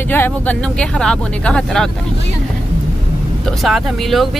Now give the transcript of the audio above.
जो है वो गंदम के ख़राब होने का ख़तरा होता है। तो साथ हम ही लोग भी।